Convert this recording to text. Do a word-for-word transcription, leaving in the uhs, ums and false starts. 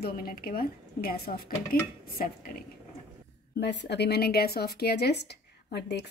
दो मिनट के बाद गैस ऑफ करके सर्व करेंगे। बस अभी मैंने गैस ऑफ किया जस्ट, और देख।